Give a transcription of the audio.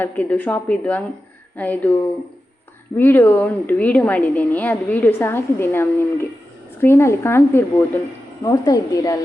ಇದು ಶಾಪಿದ್ದು ಇದು ವಿಡಿಯೋ ಉಂಟು, ವಿಡಿಯೋ ಮಾಡಿದ್ದೇನೆ. ಅದು ವಿಡಿಯೋ ಸಹ ಹಾಕಿದ್ದೇನೆ ನಾನು ನಿಮಗೆ. ಸ್ಕ್ರೀನಲ್ಲಿ ಕಾಣ್ತಿರ್ಬೋದು, ನೋಡ್ತಾ ಇದ್ದೀರಲ್ಲ.